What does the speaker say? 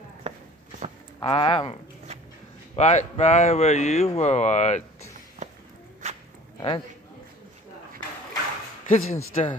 I'm right by where you were at. Kitchen stuff.